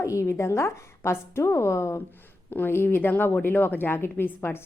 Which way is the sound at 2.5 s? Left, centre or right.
Left.